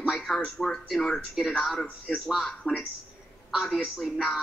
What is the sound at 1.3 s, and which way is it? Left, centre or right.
Speech, centre.